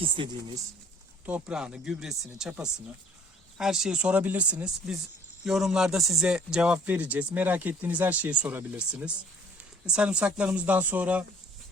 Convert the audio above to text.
İstediğiniz toprağını, gübresini, çapasını, her şeyi sorabilirsiniz. Biz yorumlarda size cevap vereceğiz. Merak ettiğiniz her şeyi sorabilirsiniz. Sarımsaklarımızdan sonra.